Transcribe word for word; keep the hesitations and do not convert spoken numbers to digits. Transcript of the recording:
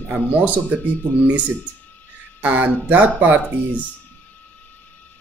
And most of the people miss it. And that part is.